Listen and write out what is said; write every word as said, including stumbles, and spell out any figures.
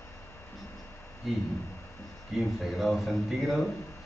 Y quince grados centígrados.